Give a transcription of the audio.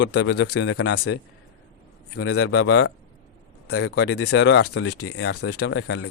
করতে হবে, যোগ চিহ্ন এখানে আছে। এখন রেজার বাবা তাকে কয়টি দিছে আরও? 48টি। এই 48টি আমরা এখানে লিখব।